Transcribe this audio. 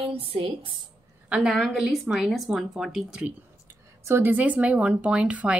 6 and the angle is minus 143. So this is my 1.5.